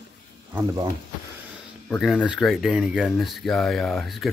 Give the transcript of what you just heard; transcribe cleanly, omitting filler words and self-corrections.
On the bone. Working on this Great Dane again. This guy, he's a good